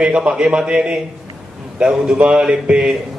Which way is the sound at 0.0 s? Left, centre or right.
Centre.